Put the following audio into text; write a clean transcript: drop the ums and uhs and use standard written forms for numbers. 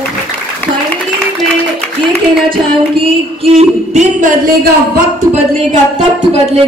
Finally मैं ये कहना चाहूंगी कि दिन बदलेगा, वक्त बदलेगा, तख्त बदलेगा।